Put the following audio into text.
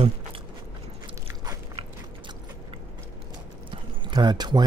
Kind of